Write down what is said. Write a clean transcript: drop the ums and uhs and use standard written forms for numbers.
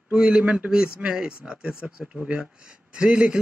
2 element भी इसमें है, इस नाते सबसेट हो गया। 3 लिख।